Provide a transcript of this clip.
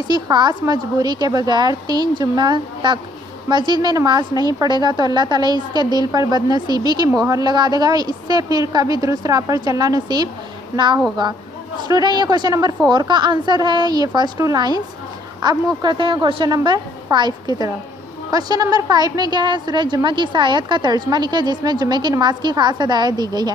किसी ख़ास मजबूरी के बगैर 3 जुम्मा तक मस्जिद में नमाज़ नहीं पढ़ेगा तो अल्लाह ताला इसके दिल पर बदनसीबी की मोहर लगा देगा, इससे फिर कभी दुरुस्त राह पर चलना नसीब ना होगा। स्टूडेंट, ये क्वेश्चन नंबर 4 का आंसर है, ये फर्स्ट 2 लाइंस। अब मूव करते हैं क्वेश्चन नंबर 5 की तरफ। क्वेश्चन नंबर 5 में क्या है? सूरह जुम्मा की इस आयत का तर्जमा लिखा है जिसमें जुम्मे की नमाज़ की ख़ास हदायत दी गई है।